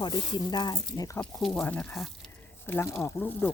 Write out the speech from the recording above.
อได้กินได้ในครอบครัวนะคะ กำลังออกลูกดก